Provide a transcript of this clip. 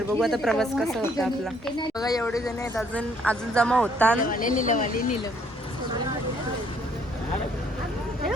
बघू आता प्रवास कसा होता आपला. बघा, एवढे जण आहेत, अजून अजून जमा होता.